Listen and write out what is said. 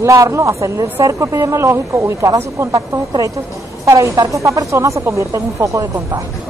Aislarlo, hacerle el cerco epidemiológico, ubicar a sus contactos estrechos para evitar que esta persona se convierta en un foco de contagio.